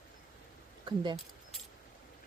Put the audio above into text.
근데.